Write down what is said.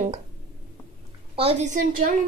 Ladies and gentlemen.